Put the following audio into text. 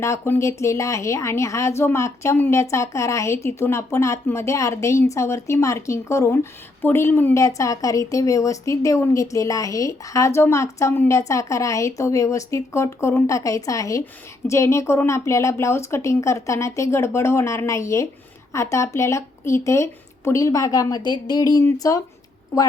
आखून घेतलेला आहे आणि हा जो मागच्या मुंड्याचा आकार आहे तिथून आपण आतमध्ये अर्ध्या इंचावरती मार्किंग करून पुढील मुंड्याचा आकार इथे व्यवस्थित देऊन घेतलेला आहे. हा जो मागचा मुंड्याचा आकार आहे तो व्यवस्थित कट करून टाकायचा आहे, जेणेकरून आपल्याला ब्लाऊज कटिंग करताना ते गडबड होणार नाहीये. आता आपल्याला इथे पुढील भागामध्ये 1.5 इंच.